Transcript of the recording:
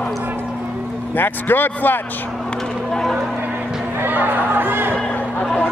Next, good, Fletch.